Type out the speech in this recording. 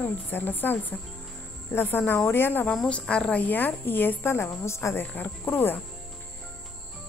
Realizar la salsa. La zanahoria la vamos a rallar y esta la vamos a dejar cruda.